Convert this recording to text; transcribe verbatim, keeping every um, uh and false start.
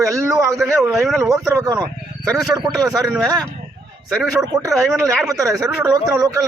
ಎಲ್ಲೂ ಆಗ್ದಂಗೆ ಹೈವೇನಲ್ಲಿ ಹೋಗ್ತಿರ್ಬೇಕು ಅವನು. Service road ಕೊಟ್ಟಿಲ್ಲ ಸರ್ ಇನ್ನೂ. ಸರ್ವಿಸ್ ರೋಡ್ ಕೊಟ್ಟರೆ ಹೈವೇನಲ್ಲಿ ಯಾರು ಬರ್ತಾರೆ? ಸರ್ವಿಸ್ ರೋಡ್ ಹೋಗ್ತಾರೆ ಲೋಕಲ್.